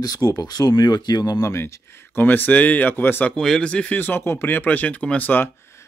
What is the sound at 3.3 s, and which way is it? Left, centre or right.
Speech, centre.